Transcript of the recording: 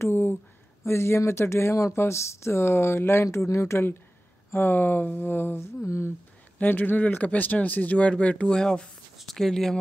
ये मेथड जो है हमारे पास line to neutral capacitance is divide by 2 है। उसके लिए हम।